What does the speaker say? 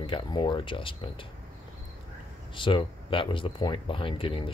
got more adjustment. So that was the point behind getting the